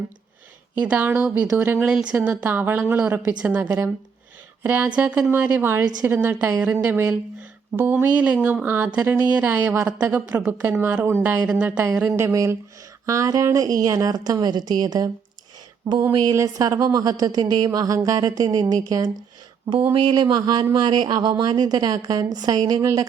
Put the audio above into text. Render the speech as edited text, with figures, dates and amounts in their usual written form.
ഇതാണോ വിദൂരങ്ങളിൽ ചെന്ന് താവളങ്ങൾ ഉറപ്പിച്ച നഗരം? രാജാക്കന്മാരെ വാഴിച്ചിരുന്ന ടൈറിന്റെ മേൽ, ഭൂമിയിലെങ്ങും ആദരണീയരായ വർത്തക പ്രഭുക്കന്മാർ ഉണ്ടായിരുന്ന ടൈറിന്റെ മേൽ ആരാണ് ഈ അനർത്ഥം വരുത്തിയത്? ഭൂമിയിലെ സർവമഹത്വത്തിന്റെയും അഹങ്കാരത്തെ നിന്ദിക്കാൻ, ഭൂമിയിലെ മഹാന്മാരെ അവമാനിതരാക്കാൻ സൈന്യങ്ങളുടെ